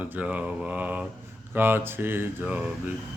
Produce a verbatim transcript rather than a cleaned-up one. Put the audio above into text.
যাওয়া কাছে যবে।